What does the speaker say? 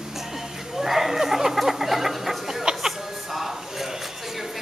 Now that the material is so soft, it's like your.